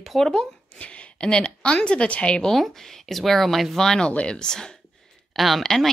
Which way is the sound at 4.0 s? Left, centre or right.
Left.